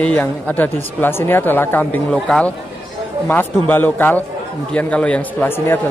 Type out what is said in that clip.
Yang ada di sebelah sini adalah kambing lokal, maaf domba lokal. Kemudian kalau yang sebelah sini adalah